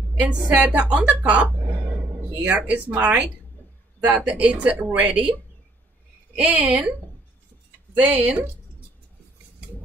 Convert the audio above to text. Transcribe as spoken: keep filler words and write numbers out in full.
And set on the cup. Here is mine, that it's ready. And then